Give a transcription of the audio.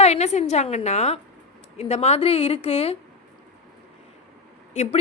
என்ன செஞ்சாங்கன்னா, இந்த மாதிரி இருக்கு, இப்படி.